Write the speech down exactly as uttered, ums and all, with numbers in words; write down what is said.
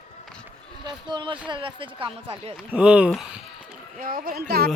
बस दोन वर्ष झाली रस्त्याची कामं चालू आहेत. हो. यापर्यंत.